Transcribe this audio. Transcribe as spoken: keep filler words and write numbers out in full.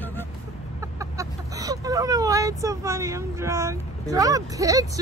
I don't know why it's so funny. I'm drunk. Draw a picture.